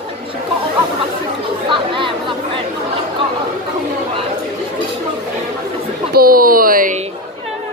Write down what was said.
She got up out the bathroom, she sat there with her friend, and she got up, come over, just to show me. Boy.